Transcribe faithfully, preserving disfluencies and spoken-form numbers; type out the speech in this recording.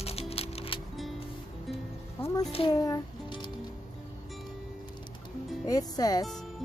Almost there. It says.